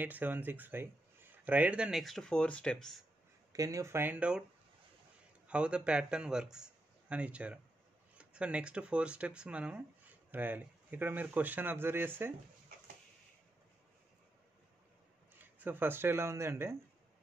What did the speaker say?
8765. Write the next 4 steps. Can you find out how the pattern works అని ఇచ్చారు. So next 4 steps మనం రాయాలి. ఇక్కడ మీరు క్వశ్చన్ అబ్జర్వ్ చేస్తే, సో ఫస్ట్ ఎలా ఉంది అంటే,